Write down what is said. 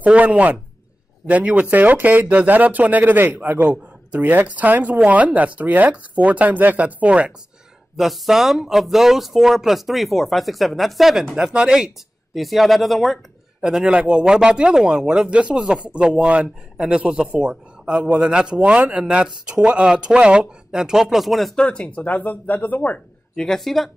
4 and 1. Then you would say, okay, does that up to a negative 8? I go 3x times 1, that's 3x. 4 times x, that's 4x. The sum of those 4 plus 3, 4, 5, 6, 7, that's 7. That's not 8. Do you see how that doesn't work? And then you're like, well, what about the other one? What if this was the 1 and this was the 4? Well, then that's 1 and that's 12, and 12 plus 1 is 13. So that doesn't work. Do you guys see that?